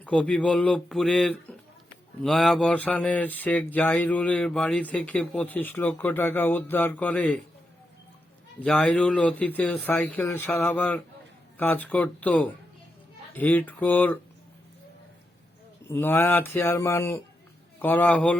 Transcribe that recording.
গোপীবল্লভপুরের নয়াবসানের শেখ জাহিরুলের বাড়ি থেকে 25 লক্ষ টাকা উদ্ধার করে। জাহিরুল অতীতে সাইকেল সারাবার কাজ করত। হিডকোর নয়া চেয়ারম্যান করা হল।